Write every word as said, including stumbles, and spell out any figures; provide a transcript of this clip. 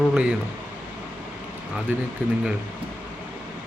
ചെയ്യണം. അതിനൊക്കെ നിങ്ങൾ.